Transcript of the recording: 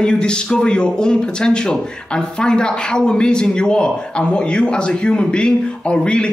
You discover your own potential and find out how amazing you are and what you as a human being are really